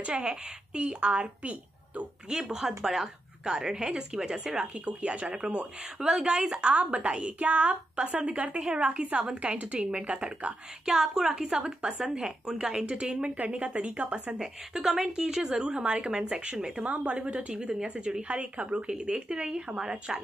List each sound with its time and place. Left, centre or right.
0.0 s a woman's voice: right
2.5 s a woman's voice: centre; by 10.5 s right
10.9 s a woman's voice: centre
12.8 s a woman's voice: right
14.4 s a woman's voice: centre
16.8 s a woman's voice: right; by 20.2 s centre